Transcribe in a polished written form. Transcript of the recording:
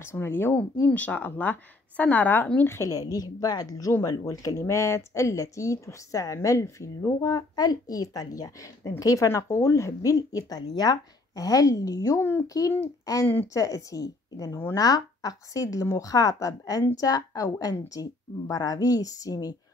درسنا اليوم إن شاء الله سنرى من خلاله بعض الجمل والكلمات التي تستعمل في اللغة الإيطالية. إذن كيف نقول بالإيطالية هل يمكن أن تأتي؟ إذن هنا أقصد المخاطب أنت أو أنت، bravissimi.